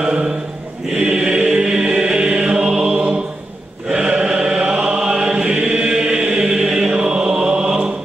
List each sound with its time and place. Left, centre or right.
0.0 s a man's voice: right
0.9 s chant: right
6.2 s choir: right
6.9 s chant: right